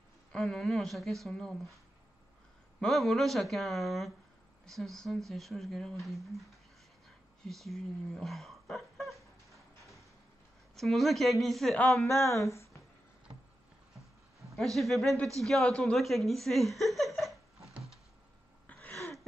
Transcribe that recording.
Oh non, non, chacun son ordre. Bah ouais, voilà, chacun. 160, c'est chaud, je galère au début. J'ai suivi les numéros. C'est mon doigt qui a glissé. Oh mince. Moi j'ai fait plein de petits cœurs à ton doigt qui a glissé.